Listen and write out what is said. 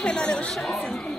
Play my little shots in.